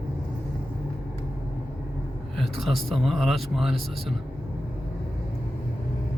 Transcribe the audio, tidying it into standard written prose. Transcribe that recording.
Evet, Kastamonu Araç Mahalle İstasyonu.